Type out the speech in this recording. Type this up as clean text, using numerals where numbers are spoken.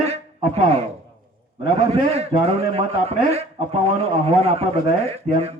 અપાવો, બરાબર છે? ઝાડુને મત આપણે અપાવવાનું આહવાન આપણે બધાએ ધ્યાન.